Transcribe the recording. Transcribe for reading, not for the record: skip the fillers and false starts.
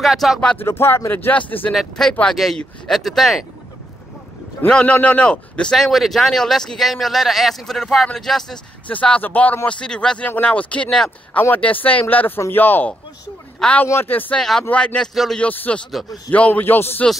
Got to talk about the Department of Justice in that paper I gave you at the thing. No, no, no, no. The same way that Johnny Oleski gave me a letter asking for the Department of Justice since I was a Baltimore City resident when I was kidnapped, I want that same letter from y'all. I want that same. I'm right next door to your sister. Your sister.